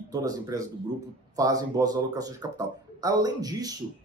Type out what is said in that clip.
Todas as empresas do grupo fazem boas alocações de capital. Além disso,